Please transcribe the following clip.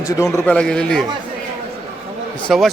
2 रुपयाला गेलेली आहे. सव्वा.